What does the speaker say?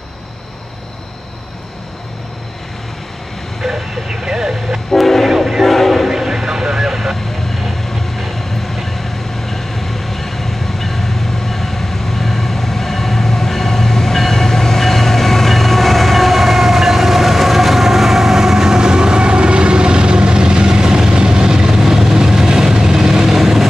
You can. You don't care. It comes every other time.